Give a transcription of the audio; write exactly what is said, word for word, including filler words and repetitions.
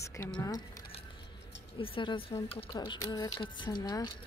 Ma. I zaraz Wam pokażę, jaka cena.